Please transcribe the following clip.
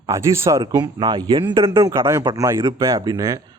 அஜித் சாருக்கும் நான் என்றென்றும் கடமைப்பட்டனா இருப்பேன் அப்படின்னு.